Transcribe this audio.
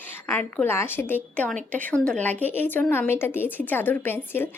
আর্টগুলো আসে, দেখতে অনেকটা সুন্দর লাগে। এই জন্য আমি এটা দিয়েছি জাদুর পেন্সিল।